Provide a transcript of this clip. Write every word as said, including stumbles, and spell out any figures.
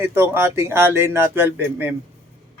Itong ating allen na twelve millimeter.